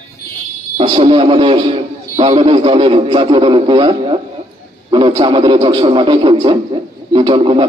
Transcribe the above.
আসলে আমাদের বাংলাদেশ দলের জাতীয় দলের প্লেয়ার মনে হচ্ছে আমাদের এই জংশন মাঠেই খেলছে লিটন কুমার।